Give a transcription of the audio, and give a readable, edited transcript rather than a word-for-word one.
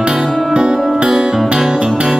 (no speech)